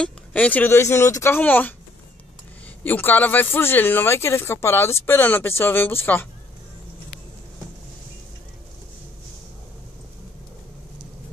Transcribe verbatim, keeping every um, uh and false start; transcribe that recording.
Entre dois minutos o carro morre. E o cara vai fugir, ele não vai querer ficar parado esperando a pessoa vir buscar.